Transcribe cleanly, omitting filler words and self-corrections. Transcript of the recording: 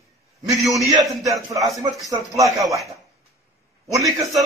مليونيات اندارت في العاصمة تكسرت بلاكه واحدة، واللي كسر.